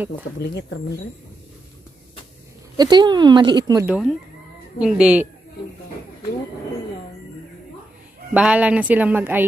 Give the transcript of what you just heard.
Magkabulingit raman rin. Ito yung maliit mo doon? Hindi. Bahala na silang mag.